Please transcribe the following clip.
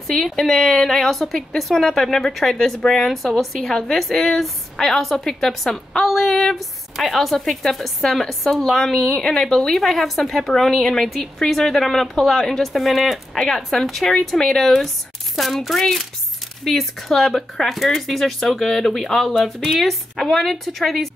See? And then I also picked this one up. I've never tried this brand, so we'll see how this is. I also picked up some olives. I also picked up some salami, and I believe I have some pepperoni in my deep freezer that I'm gonna pull out in just a minute. I got some cherry tomatoes, some grapes, these club crackers. These are so good. We all love these. I wanted to try these.